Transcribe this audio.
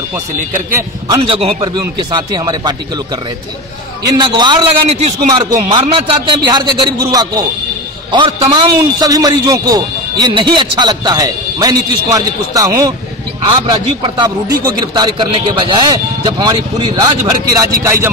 सड़कों से लेकर के अन्य जगहों पर भी उनके साथ ही हमारे पार्टी के लोग कर रहे थे। ये नगवार लगा नीतीश कुमार को, मारना चाहते हैं बिहार के गरीब गुरुआ को और तमाम उन सभी मरीजों को, ये नहीं अच्छा लगता है। मैं नीतीश कुमार जी पूछता हूं कि आप राजीव प्रताप रूडी को गिरफ्तारी करने के बजाय जब हमारी पूरी राज्य भर की राज्य इकाई जब